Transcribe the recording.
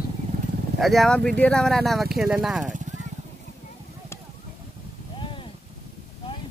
अरे हमारा वीडियो ना बनाना, हमारा खेलना है।